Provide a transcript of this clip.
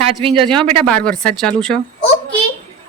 સાચવીને જજે હો બેટા, બહાર વરસાદ ચાલુ છે. ઓકે.